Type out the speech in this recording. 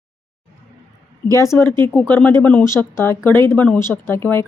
गॅसवरती कुकरमध्ये बनवू शकता, कढईत बनवू शकता किंवा.